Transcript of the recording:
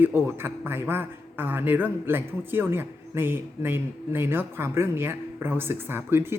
โอถัดไปว่าในเรื่องแหล่งท่องเที่ยวเนี่ยในเนื้อความเรื่องนี้เราศึกษาพื้นที่